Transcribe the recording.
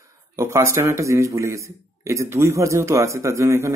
ও first time একটা জিনিস ভুলে গেছি, এই যে দুই ঘর যেহেতু আছে তার জন্য এখানে।